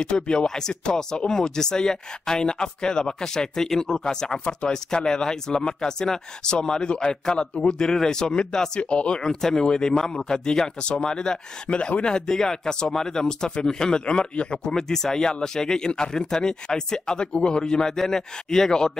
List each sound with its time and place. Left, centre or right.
0.0 s speech: left
14.6 s speech: centre